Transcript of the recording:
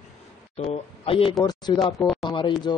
तो आइए एक और सुविधा आपको हमारी जो।